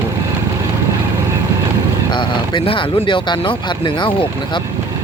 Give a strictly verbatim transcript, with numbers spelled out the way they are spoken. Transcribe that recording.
อ่าเป็นทหารรุ่นเดียวกันเนาะผัดหนึ่งห้าหกนะครับ